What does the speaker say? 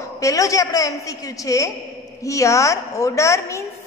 પહેલો જે આપણો એમસીક્યુ છે, here order means.